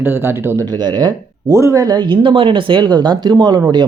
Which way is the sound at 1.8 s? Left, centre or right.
Right.